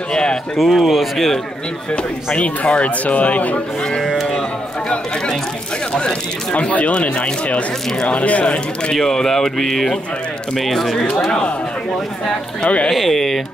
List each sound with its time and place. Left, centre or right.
0.1 s speech: centre
0.6 s a man's voice: centre
2.3 s speech: left
6.5 s speech: left
8.9 s speech: centre
12.6 s speech: left
12.9 s a man's voice: centre